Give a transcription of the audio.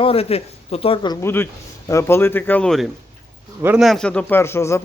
То також будуть палити калорії. Вернемося до першого.